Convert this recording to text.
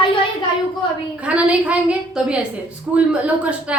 गायू को अभी. खाना नहीं खाएंगे तो भी ऐसे. स्कूल में लवकर.